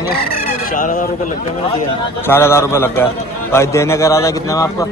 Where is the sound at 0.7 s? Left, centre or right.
Left.